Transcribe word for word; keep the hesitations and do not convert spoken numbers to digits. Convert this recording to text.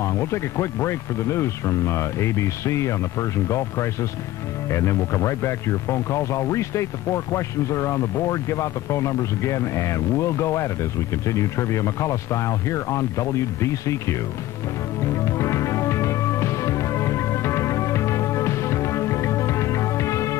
We'll take a quick break for the news from uh, A B C on the Persian Gulf crisis, and then we'll come right back to your phone calls. I'll restate the four questions that are on the board, give out the phone numbers again, and we'll go at it as we continue Trivia McCullough style here on W D C Q.